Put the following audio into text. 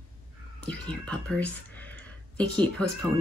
You can hear puppers. They keep postponing.